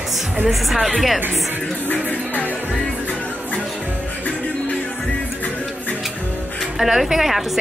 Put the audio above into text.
And this is how it begins. Another thing I have to say